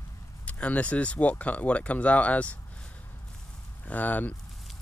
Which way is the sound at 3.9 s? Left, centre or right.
Left.